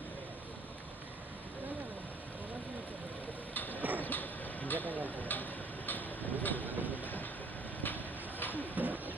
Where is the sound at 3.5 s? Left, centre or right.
Left.